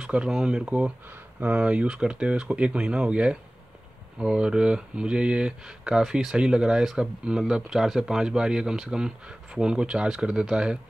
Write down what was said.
कर रहा हूँ, मेरे को यूज़ करते हुए इसको एक महीना हो गया है और मुझे ये काफ़ी सही लग रहा है। इसका मतलब 4 से 5 बार ये कम से कम फ़ोन को चार्ज कर देता है।